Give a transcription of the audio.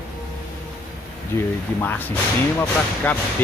De massa em cima para ficar